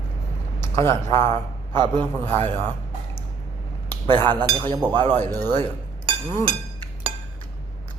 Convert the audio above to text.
ขนาดพาเพื่อนคนไทยเหรอ ไปทานร้านนี้เขายังบอกว่าอร่อยเลย